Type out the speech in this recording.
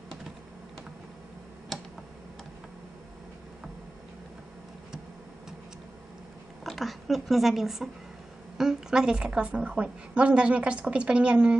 Опа, нет, не забился. Смотрите, как классно выходит. Можно даже, мне кажется, купить полимерную.